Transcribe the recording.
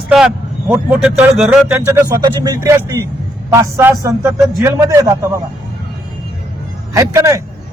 असतात, मोठमोठे तळघर, त्यांच्याकडे स्वतःची मिलिटरी असती. पाच सहा संत तर जेलमध्ये आहेत आता बघा, आहेत का नाही?